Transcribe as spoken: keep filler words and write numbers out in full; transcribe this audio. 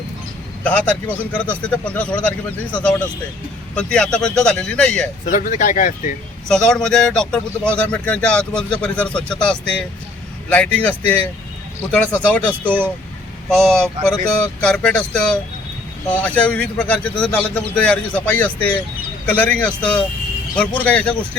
दहा तारखेपासून करत असते तर पंधरा सोळा तारखेपर्यंत ती सजावट असते, पण ती आतापर्यंत झालेली नाही आहे. सजावटमध्ये काय काय असते? सजावटमध्ये डॉक्टर बुद्ध बाबासाहेब आंबेडकरांच्या आजूबाजूच्या परिसरात स्वच्छता असते, लाईटिंग असते, पुतळा सजावट असतो, अ, परत कार्पेट असतं, अ, अशा विविध प्रकारचे, जसं नालंदा बुद्ध विहाराची सफाई असते, कलरिंग असतं, भरपूर काही अशा गोष्टी.